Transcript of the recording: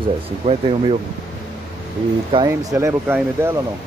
É, 51 mil. E KM, você lembra o KM dela ou não?